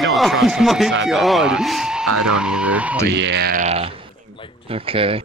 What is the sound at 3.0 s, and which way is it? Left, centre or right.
Speech, right.